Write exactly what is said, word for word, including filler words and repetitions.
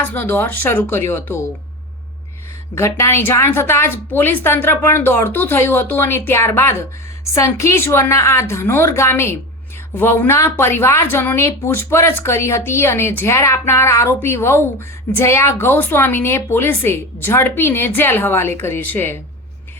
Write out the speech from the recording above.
તપાસનો દોર શરૂ કર્યો હતો. ઘટનાની જાણ થતાં જ પોલીસ તંત્ર પણ દોડતું થયું હતું અને ત્યારબાદ શંખેશ્વરના આ ધનોર ગામે વહુના પરિવારજનોને પૂછપરછ કરી હતી અને ઝેર આપનાર આરોપી વહુ જયા ગૌસ્વામીને પોલીસે ઝડપીને જેલ હવાલે કરી છે.